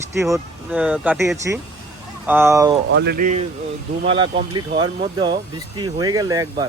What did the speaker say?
বৃষ্টি কাটিয়েছি। Already দুমালা complete হওয়ার মধ্যেও বৃষ্টি হয়ে গেলে একবার।